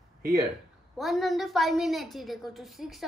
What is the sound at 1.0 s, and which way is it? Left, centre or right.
A woman's voice, centre.